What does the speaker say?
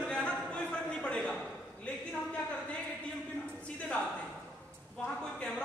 गया ना तो कोई फर्क नहीं पड़ेगा। लेकिन हम क्या करते हैं, एटीएम पिन सीधे डालते हैं, वहां कोई कैमरा।